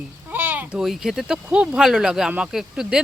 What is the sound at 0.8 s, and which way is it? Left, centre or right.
Speech, centre.